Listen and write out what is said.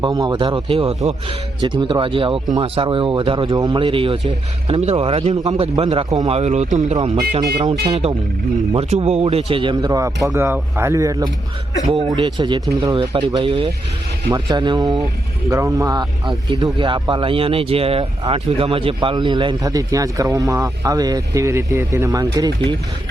ભાવમાં વધારો થયો હતો, જેથી મિત્રો આજે આવકમાં સારો એવો વધારો જોવા મળી રહ્યો છે. અને મિત્રો, હરાજીનું કામકાજ બંધ રાખવામાં આવેલું હતું. મિત્રો, આ મરચાંનું ગ્રાઉન્ડ છે ને, તો મરચું બહુ ઉડે છે, જે મિત્રો આ પગ હાલવે એટલે બહુ ઉડે છે. જેથી મિત્રો વેપારી ભાઈઓએ મરચાંનું ગ્રાઉન્ડમાં કીધું કે આ પાલ અહીંયા નહીં, જે 8 વીઘામાં જે પાલની લાઈન થતી ત્યાં જ કરવામાં આવે તેવી રીતે તેને માંગ કરી હતી.